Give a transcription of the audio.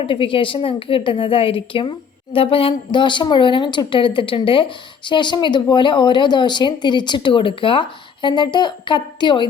Notification നിങ്ങൾക്ക് കിട്ടുന്നതായിരിക്കും. ഇതപ്പോൾ ഞാൻ ദോശ മുഴുവനും ചുട്ടെടുത്തിട്ടുണ്ട്. ശേഷം ഇതുപോലെ ഓരോ ദോശയും തിരിച്ചിട്ട് കൊടുക്കുക. എന്നിട്ട് കത്തിയോ.